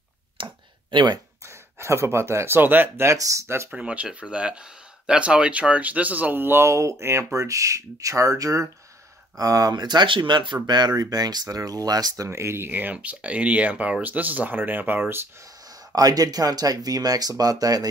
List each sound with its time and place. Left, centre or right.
0.4 s a sound: right
1.4 s speech: right
3.2 s speech: right
3.7 s speech: centre; by 12.3 s right
12.3 s speech: right
15.9 s speech: right